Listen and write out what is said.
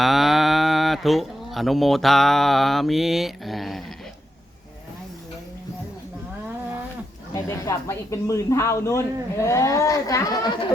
ธุอนุโมทามิ ให้ได้กลับมาอีกเป็นหมื่นเท่านู่น เออจ้า